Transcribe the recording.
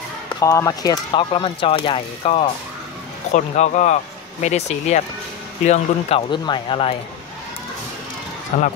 พอมาเคลียร์สต็อกแล้วมันจอใหญ่ก็ คนเขาก็ไม่ได้ซีเรียสเรื่องรุ่นเก่ารุ่นใหม่อะไร สำหรับ